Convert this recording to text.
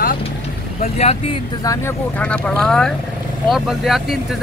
बल्दियाती इंतज़ामिया को उठाना पड़ रहा है और बल्दियाती।